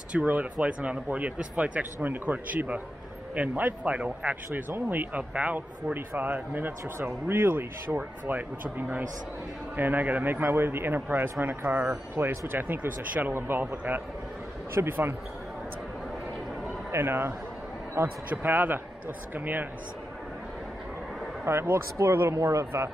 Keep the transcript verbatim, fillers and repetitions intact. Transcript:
Too early, the flight's not on the board yet. This flight's actually going to Curitiba, and my flight actually is only about forty-five minutes or so. Really short flight, which will be nice. And I gotta make my way to the Enterprise Rent-A-Car place, which I think there's a shuttle involved with that. Should be fun. And uh, on to Chapada dos Guimarães. All right, we'll explore a little more of uh,